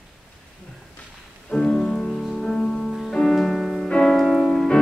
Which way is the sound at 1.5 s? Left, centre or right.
Left.